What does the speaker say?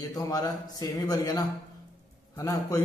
ये तो हमारा सेम ही बन गया ना, है ना। कोई।